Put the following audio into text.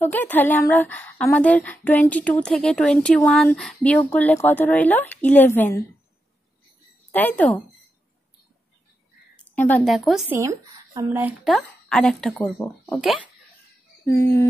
ওকে, তাহলে আমরা আমাদের 22 থেকে 21 বিয়োগ করলে কত রইল? 11, তাই তো? এবার দেখো সেম আমরা একটা আর একটা করব। ওকে।